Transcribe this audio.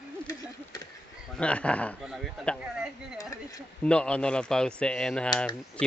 Con la vista. No, no lo pausé, no.